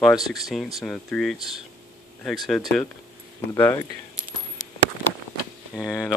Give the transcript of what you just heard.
5/16 and a 3/8 hex head tip in the back. And I